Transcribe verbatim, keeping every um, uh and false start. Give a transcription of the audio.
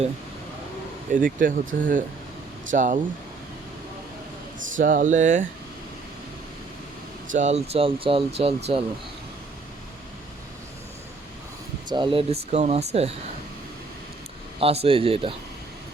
এদিকটায় হচ্ছে চাল, চালে চাল চাল চাল চাল চাল চালে ডিসকাউন্ট আছে, আছে এই যে এটা।